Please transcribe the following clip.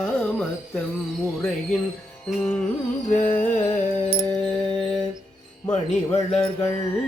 மத்தம் உரைகின்ற மணிவளர்கள்.